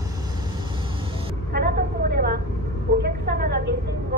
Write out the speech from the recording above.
唐戸港ではお客様が下船後。